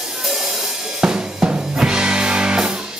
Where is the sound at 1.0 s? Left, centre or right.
Right.